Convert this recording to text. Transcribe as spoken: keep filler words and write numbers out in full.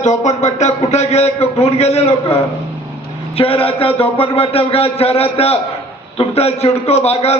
झोपडपट्ट्या कुठे गेले, कुठून गेले लोक? शहराच्या झोपडपट्ट्या बघा, शहराच्या तुमच्या सिडको भागात.